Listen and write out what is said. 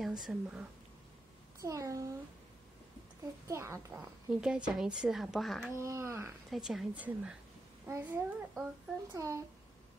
讲什么？讲是掉的。你该讲一次好不好？再讲一次嘛。我刚才。